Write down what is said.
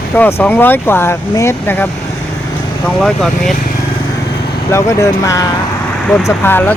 ก็ 200 กว่าเมตรนะครับ 200 กว่าเมตร เราก็เดินมาบนสะพานแล้ว